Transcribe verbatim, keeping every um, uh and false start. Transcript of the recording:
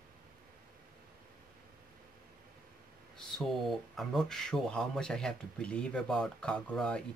So I'm not sure how much I have to believe about Kagura.